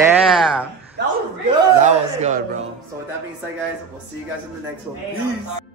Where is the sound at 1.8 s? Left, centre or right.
Centre.